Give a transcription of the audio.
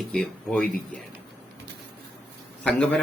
പോയിരിക്കുകയാണ്. സംഘപര.